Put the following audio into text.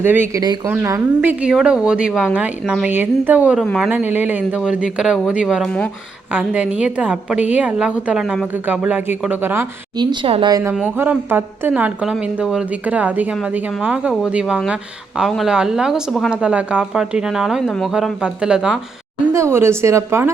உதவி கிடைக்கும். நம்பிக்கையோடு ஓதிவாங்க. நம்ம எந்த ஒரு மனநிலையில் எந்த ஒரு திக்கரை ஓதி வரோமோ அந்த நியத்தை அப்படியே அல்லாஹு தாலா நமக்கு கபூலாக்கி கொடுக்குறான். இன்ஷா அல்லாஹ் இந்த முஹர்ரம் 10 நாட்களும் இந்த ஒரு திக்கரை அதிகம் அதிகமாக ஓதிவாங்க. அவங்கள அல்லாஹு சுப்ஹானஹு தஆலா காப்பாற்றினாலும் இந்த முஹர்ரம் 10 தான். அந்த ஒரு சிறப்பான.